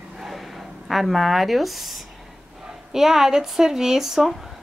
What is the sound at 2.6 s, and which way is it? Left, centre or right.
Speech, centre.